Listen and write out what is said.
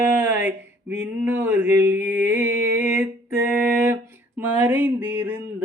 விண்ணோர்கள் ஏத்த மறைந்திருந்த.